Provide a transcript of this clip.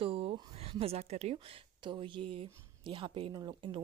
तो मजाक कर रही हूँ। तो ये यहाँ पे इन लोगों।